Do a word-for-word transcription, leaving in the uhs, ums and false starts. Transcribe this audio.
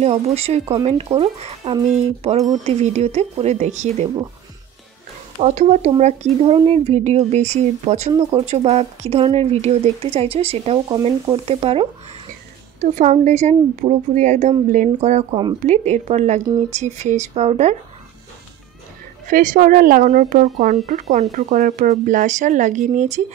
অবশ্যই কমেন্ট করো, আমি পরবর্তী ভিডিওতে করে দেখিয়ে দেব। অথবা তোমরা কী ধরনের ভিডিও বেশি পছন্দ করছো বা কী ধরনের ভিডিও দেখতে চাইছো সেটাও কমেন্ট করতে পারো। তো ফাউন্ডেশন পুরোপুরি একদম ব্লেন্ড করা কমপ্লিট। এরপর লাগিয়ে নিচ্ছি face powder. Face powder লাগানোর পর কন্ট্যুর, কন্ট্যুর করার পর ব্লাশার লাগিয়ে নিয়েছি।